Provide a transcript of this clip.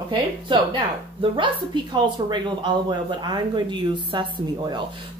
Okay, so now the recipe calls for regular olive oil, but I'm going to use sesame oil.